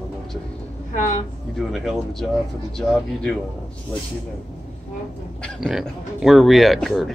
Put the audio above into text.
Huh? You're doing a hell of a job for the job you're doing. I'll just let you know. Yeah. Where are we at, Curtis?